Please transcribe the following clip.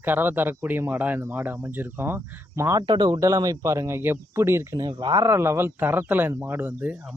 கறவை தரக்கூடிய மாடாக இந்த மாடு அமைஞ்சிருக்கும். மாட்டோட உடலமைப்பு பாருங்கள் எப்படி இருக்குன்னு, வேறு லெவல் தரத்தில் இந்த மாடு வந்து.